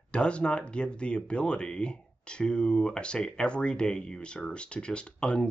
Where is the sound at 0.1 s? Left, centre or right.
Left.